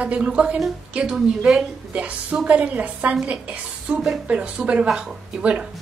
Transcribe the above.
De glucógeno, que tu nivel de azúcar en la sangre es súper pero súper bajo. Y bueno,